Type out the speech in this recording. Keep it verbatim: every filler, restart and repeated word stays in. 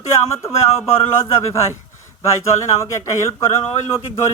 আমার তো ভাই বড় লস যাবে ভাই। ভাই চলেন, আমাকে একটা হেল্প করেন, ওই লোকে ধরে।